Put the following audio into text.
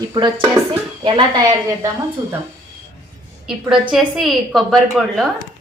ఇప్పుడు వచ్చేసి ఎలా తయారు చేద్దామో చూద్దాం. ఇప్పుడు వచ్చేసి కొబ్బరి పొడిలో.